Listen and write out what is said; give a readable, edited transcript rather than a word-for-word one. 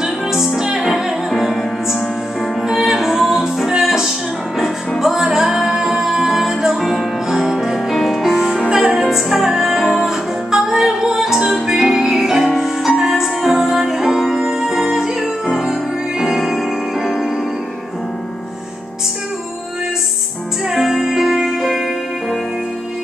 Understands. I'm old-fashioned, but I don't mind it. That's how I want to be, as long as you agree to stay.